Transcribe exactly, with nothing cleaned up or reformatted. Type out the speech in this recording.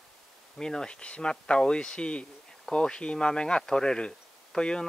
身の引き締まった美味しいコーヒー豆が取れるという。